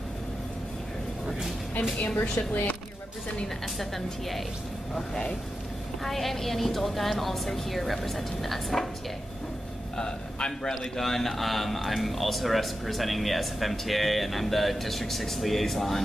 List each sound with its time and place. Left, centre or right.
2.5 s speech: left
3.7 s speech: centre
4.9 s speech: centre
6.0 s speech: centre
9.9 s a man's voice: centre
10.7 s speech: centre